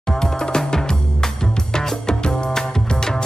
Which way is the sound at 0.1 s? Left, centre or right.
Centre.